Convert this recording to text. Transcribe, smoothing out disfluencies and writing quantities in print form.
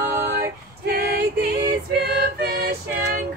Take these few fish and